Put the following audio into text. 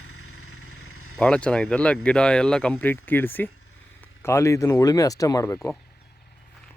ಭಾಳ ಚೆನ್ನಾಗಿದೆ. ಎಲ್ಲ ಗಿಡ ಎಲ್ಲ ಕಂಪ್ಲೀಟ್ ಕೀಳಿಸಿ ಖಾಲಿ ಇದನ್ನು ಉಳುಮೆ ಅಷ್ಟೇ ಮಾಡಬೇಕು.